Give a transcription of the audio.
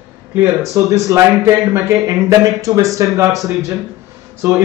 Clear? So this lion-tailed macaque endemic to Western Ghats region. So